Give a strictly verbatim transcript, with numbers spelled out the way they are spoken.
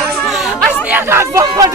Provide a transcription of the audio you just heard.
اَسہِ نِیَکھ اکھ۔